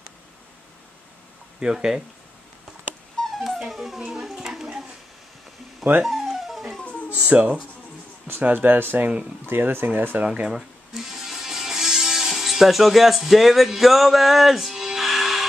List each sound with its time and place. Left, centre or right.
1.6 s speech: centre
3.2 s music: centre
6.0 s music: centre
7.1 s speech: right
8.3 s speech: right
10.2 s speech: centre
11.0 s music: centre